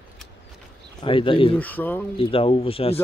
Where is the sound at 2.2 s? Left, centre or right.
Left.